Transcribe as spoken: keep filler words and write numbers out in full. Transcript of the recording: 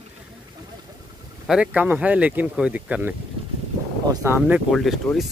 अरे कम है लेकिन कोई दिक्कत नहीं। और सामने कोल्ड स्टोरेज।